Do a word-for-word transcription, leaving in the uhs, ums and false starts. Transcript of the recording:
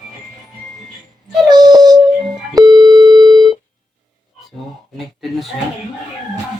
So, connected na siya.